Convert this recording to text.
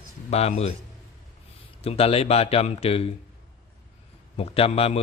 30. Chúng ta lấy 300 trừ 130.